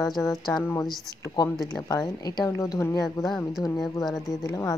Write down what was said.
যারা চান মরিচ একটু কম দিতে পারেন। এটা হলো ধনিয়া গুঁড়া, আমি ধনিয়া গুঁড়াটা দিয়ে দিলাম। আর